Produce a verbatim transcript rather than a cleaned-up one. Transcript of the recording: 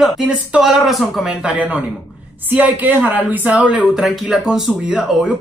Tienes toda la razón, comentario anónimo. Sí hay que dejar a Luisa W tranquila con su vida, obvio.